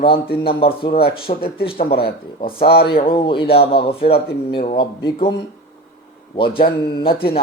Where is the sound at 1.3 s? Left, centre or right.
Left.